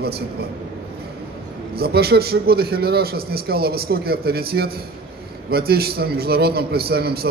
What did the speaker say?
22. За прошедшие годы Хели Раша снискала высокий авторитет в отечественном международном профессиональном.